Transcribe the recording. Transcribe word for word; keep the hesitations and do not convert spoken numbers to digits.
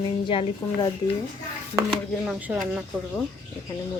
জালি কুমড়া দিয়ে মুরগির মাংস রান্না করব। এখানে।